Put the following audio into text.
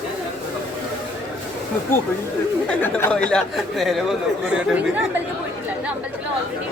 പോയില്ല, നേരെ വന്നു. ഇന്ന് അമ്പലത്തിൽ പോയിട്ടില്ല. ഇന്ന് അമ്പലത്തിൽ ഓൾറെഡി.